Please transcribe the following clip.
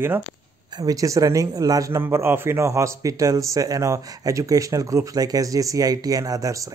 Which is running a large number of hospitals, educational groups like SJCIT and others.